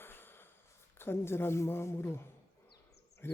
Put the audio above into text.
간절한 마음으로.